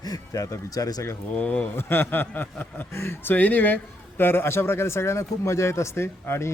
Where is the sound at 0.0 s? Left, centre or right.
Left.